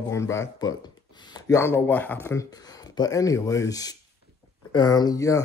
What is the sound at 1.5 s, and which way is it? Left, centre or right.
Speech, left.